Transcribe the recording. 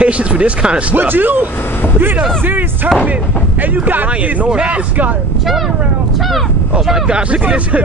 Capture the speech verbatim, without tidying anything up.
Patience for this kind of stuff. Would you? You're in a serious tournament and you got this Ryan North mascot running around. Oh my gosh, look at this.